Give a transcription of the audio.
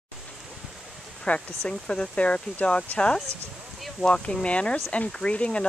Practicing for the therapy dog test, walking manners, and greeting another.